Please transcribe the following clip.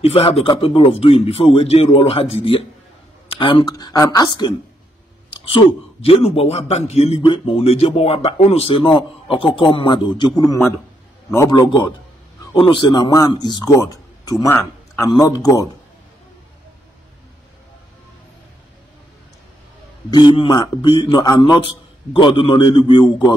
Ife ha dị capable of doing before wee jee rụọ ọrụ ha dịrị ya. I'm asking. So jeenu gbawa bank eluigwe ma unu eje gbawa unu si nọ ọkọkọ mmadụ jekwuru mmadụ na ọ bụla God. Unu si na man is God to man and not God. Be no, and not God nọ n'eluigwe ewu God.